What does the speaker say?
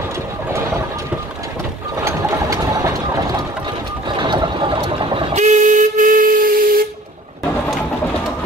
(no speech)